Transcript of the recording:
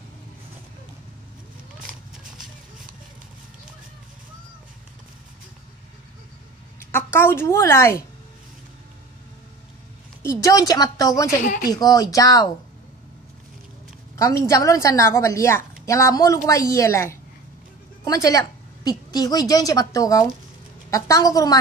Akau juo lai. Ijau encek mato ko, encek pitih ko, ijau. Kau minjam lo rencana ko baliak. Yang lamo lu ko bayia lai. Ko mancaliak pitih ko ijau encek mato kau. Datang ko ka rumah.